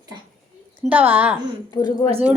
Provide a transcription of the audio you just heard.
తింటావా? పురుగు. చూడు.